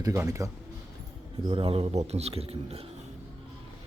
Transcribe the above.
ഇത് കാണിക്കാം. ഇതുവരെ ആളുകൾ പുറത്ത് നിസ്കരിക്കുന്നുണ്ട്.